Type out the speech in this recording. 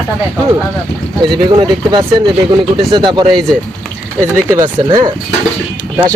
এই যে বেগুনি দেখতে পাচ্ছেন যে বেগুনি কুটেছে, তারপরে এই যে দেখতে পাচ্ছেন, হ্যাঁ।